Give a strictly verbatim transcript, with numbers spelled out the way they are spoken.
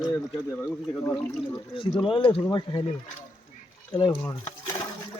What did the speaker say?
শীতল হলে ছোট মাছটা খাইলে তাহলে।